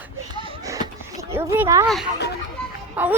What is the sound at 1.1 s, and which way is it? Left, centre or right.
Speech, centre.